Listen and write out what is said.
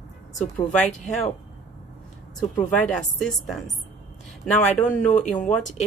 to provide help, to provide assistance. Now, I don't know in what